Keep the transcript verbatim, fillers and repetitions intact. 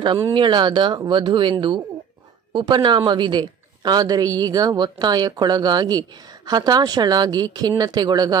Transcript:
ರಮ್ಯಳಾದ ವಧುವೆಂದು ಉಪನಾಮವಿದೆ. ಆದರೆ ಈಗ ಒತ್ತಾಯಕ್ಕೊಳಗಾಗಿ ಹತಾಶಳಾಗಿ ಖಿನ್ನತೆಗೊಳಗಾಗಿ.